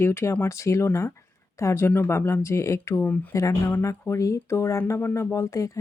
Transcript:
Duty আমার ছিল না, তার জন্য ভাবলাম যে একটু রান্নাবান্না করি। তো রান্নাবান্না বলতে এখানে।